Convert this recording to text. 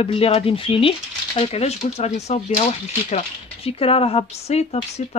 باللي غادي نفينيه. هذاك علاش قلت غادي نصاوب بها واحد الفكرة. الفكرة راها بسيطة بسيطة.